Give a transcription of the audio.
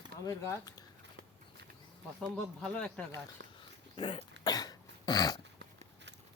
আমের গাছ অসম্ভব ভালো একটা গাছ।